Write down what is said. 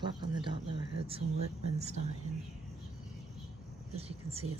O'clock on the dot though, I heard some workmen starting. As you can see,